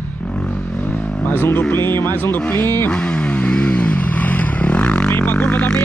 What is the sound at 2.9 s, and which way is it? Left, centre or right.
Vehicle, centre.